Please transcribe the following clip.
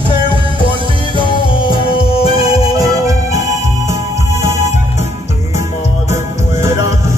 De un bolido. Mi madre muera.